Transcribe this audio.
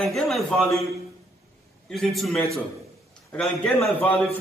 I can get my value using two methods. I can get my value.